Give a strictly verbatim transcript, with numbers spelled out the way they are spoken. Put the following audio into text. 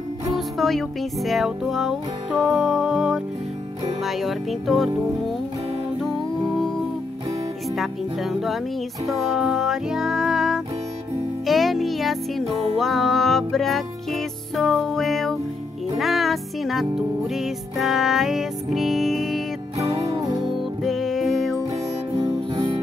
Cruz foi o pincel do autor, o maior pintor do mundo. Está pintando a minha história. Ele assinou a obra que sou eu, e na assinatura está escrito Deus.